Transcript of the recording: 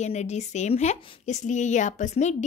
Energy same है, इसलिए ये आपस में।